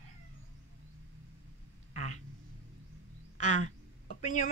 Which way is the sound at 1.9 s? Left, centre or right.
Centre.